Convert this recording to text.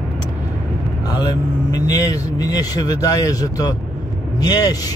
Ale mnie się wydaje, że to nie.